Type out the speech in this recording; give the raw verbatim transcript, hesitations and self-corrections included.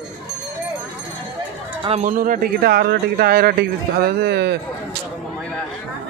ஆனால் முந்நூறுரூவா ticket, ஆறுரூவா ticket, ஆயிரரூவா டிக்கெட்டு, அதாவது.